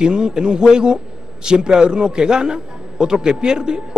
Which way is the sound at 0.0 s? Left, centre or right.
Right.